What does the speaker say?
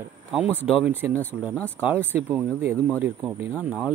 Thomas da Vinci என்ன சொல்கிறாருன்னா, ஸ்காலர்ஷிப்புங்கிறது எது மாதிரி இருக்கும் அப்படின்னா,